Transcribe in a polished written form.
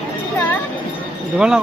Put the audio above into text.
ఇదిగో.